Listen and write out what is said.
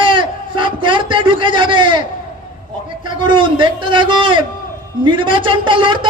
সব গর্তে ঢুকে যাবে। অপেক্ষা করুন, দেখতে থাকুন, নির্বাচনটা লড়তে।